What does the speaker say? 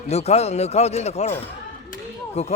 너 가도 된다, 가라.